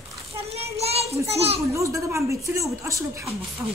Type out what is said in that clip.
والفول واللوز ده طبعا بيتسلق وبيتقشر وبيتحمص اهو.